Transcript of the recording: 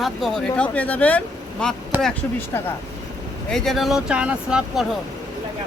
হাত বহর, এটাও পেয়ে যাবেন মাত্র 120 টাকা। এই যেটা হলো China slab cotton.